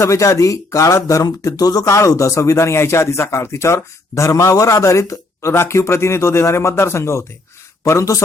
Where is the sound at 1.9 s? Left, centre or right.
Left.